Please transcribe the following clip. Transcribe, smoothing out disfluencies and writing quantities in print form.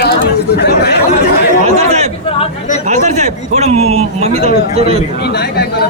खासदार साहेब, खासदार साहेब, थोडं मम्मी. मी नाही काय करत.